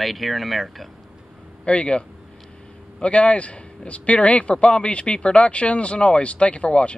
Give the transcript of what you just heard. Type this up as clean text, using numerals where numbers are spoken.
Made here in America. There you go. Well, guys, it's Peter Hinck for Palm Beach Bee Productions, and always, thank you for watching.